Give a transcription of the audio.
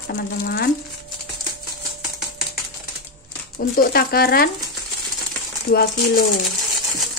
Teman-teman. Untuk takaran 2 kilo.